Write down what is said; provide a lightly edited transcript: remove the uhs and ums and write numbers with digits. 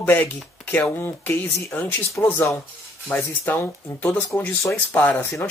Bag, que é um case anti-explosão, mas estão em todas as condições para. Se não